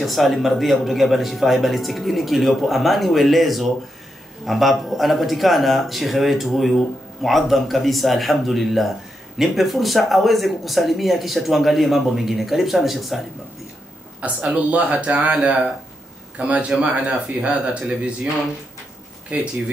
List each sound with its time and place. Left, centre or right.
0.0 s speech: centre
14.2 s speech: right
19.3 s speech: right